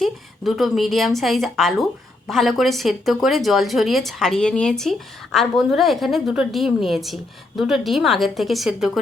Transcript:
দুটো medium size আলু ভালো করে সেদ্ধ করে জল ঝরিয়ে ছাড়িয়ে নিয়েছি। আর বন্ধুরা, এখানে দুটো ডিম নিয়েছি, দুটো ডিম আগের থেকে সেদ্ধ করে।